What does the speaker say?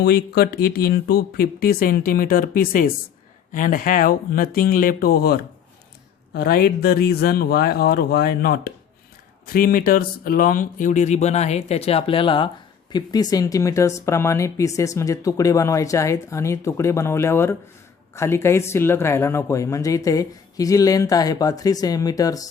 We cut it into 50 centimeter pieces and have nothing left over. Write the reason why or why not. 3 meters long एवढी ribbon आहे, त्याचे आपल्याला 50 सेंटीमीटर्सप्रमाणे pieces म्हणजे तुकडे बनवायचे आहेत आणि तुकडे बनवल्यावर खाली काहीच शिल्लक राहायला नको आहे. म्हणजे इथे ही जी लेंथ आहे पहा, 3 सेंटीमीटर्स.